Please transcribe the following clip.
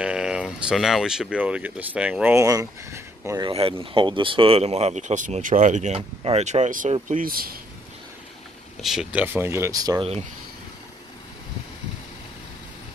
And so now we should be able to get this thing rolling. We're gonna go ahead and hold this hood and we'll have the customer try it again. All right, try it, sir, please. That should definitely get it started.